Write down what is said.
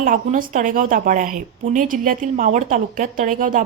लागूनच तळेगाव दाभाडे आहे. पुणे जिल्ह्यातील मावळ तालुक्यात तळेगाव.